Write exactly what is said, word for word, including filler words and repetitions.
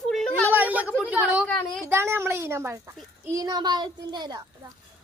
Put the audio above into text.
വള്ളിയൊക്കെ പൊട്ടിക്കണു. ഇതാണ് നമ്മളെ ഈനാമ്പഴ. ഈനാമ്പഴത്തിന്റെ ഇല. ഇതാ.